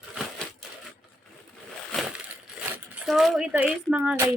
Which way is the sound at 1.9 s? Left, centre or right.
Centre.